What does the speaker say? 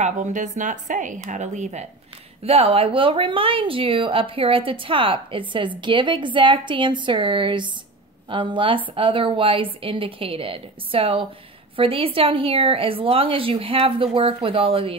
Problem does not say how to leave it. Though I will remind you up here at the top, it says give exact answers unless otherwise indicated. So for these down here, as long as you have the work with all of the